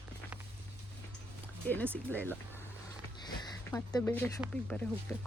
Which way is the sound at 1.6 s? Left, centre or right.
Centre.